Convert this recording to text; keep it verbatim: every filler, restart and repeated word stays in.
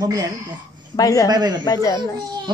By by. By.